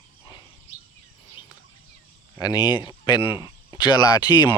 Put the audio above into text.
อันนี้เป็นเชื้อราที่หม